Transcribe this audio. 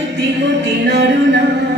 কোটি কোটি নর।